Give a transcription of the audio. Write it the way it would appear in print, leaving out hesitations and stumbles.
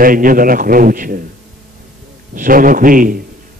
Segno della croce. Sono qui.